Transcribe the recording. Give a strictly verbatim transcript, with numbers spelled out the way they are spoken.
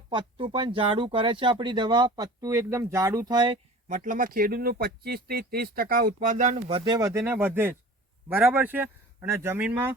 પત્તું પણ જાડું કરે છે આપણી દવા. પત્તું એકદમ જાડું થાય, મતલબમાં ખેડૂતનું પચીસથી ત્રીસ ટકા ઉત્પાદન વધે વધે ને વધે જ, બરાબર છે. અને જમીનમાં.